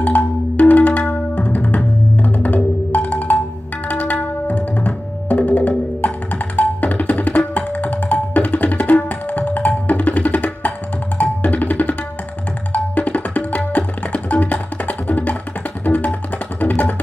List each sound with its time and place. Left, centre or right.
0.0 s music: left